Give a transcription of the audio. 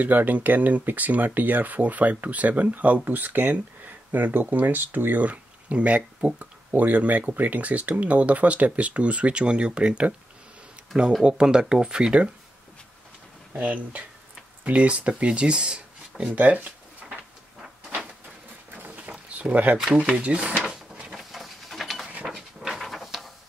Regarding Canon Pixma TR4527, how to scan documents to your MacBook or your Mac operating system. Now the first step is to switch on your printer. Now open the top feeder and place the pages in that. So I have two pages.